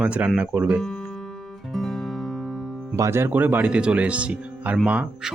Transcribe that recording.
মাছ রান্না করবে। বাজার করে বাড়িতে চলে এসেছি, আর মা।